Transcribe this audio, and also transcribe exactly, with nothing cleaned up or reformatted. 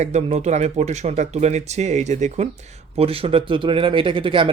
একদম নতুন। আমি প্রোটেকশনটা তুলে নিচ্ছি, এই যে দেখুন প্রোটেকশনটা তুলে নিলাম। এটা কিন্তু ক্যামেরা।